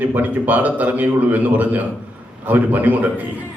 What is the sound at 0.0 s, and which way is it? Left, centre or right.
A man's voice, right.